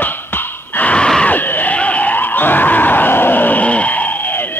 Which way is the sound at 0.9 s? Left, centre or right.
Left.